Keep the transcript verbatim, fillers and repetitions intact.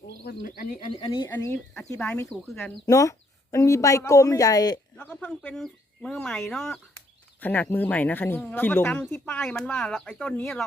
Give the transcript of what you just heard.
โอ้ยอันนี้อันนี้อันนี้อันนี้อธิบายไม่ถูกคือกัน เนาะมันมีใบกลมใหญ่ แล้วก็เพิ่งเป็นมือใหม่เนาะ ขนาดมือใหม่นะคะนี่ อืมเรา ที่ลง ก็จำที่ป้ายมันว่าเราไอ้ต้นนี้เรา